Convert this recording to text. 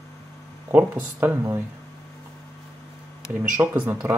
Корпус стальной. Ремешок из натурального.